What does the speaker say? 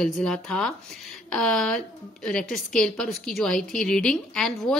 ज़लज़ला था, Richter scale पर उसकी जो आई थी रीडिंग, एंड वो।